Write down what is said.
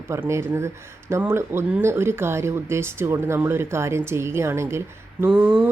പറഞ്ഞു തരുന്നത്. നമ്മൾ ഒരു കാര്യം ഉദ്ദേശിച്ചുകൊണ്ട് നമ്മളൊരു കാര്യം ചെയ്യുകയാണെങ്കിൽ 100.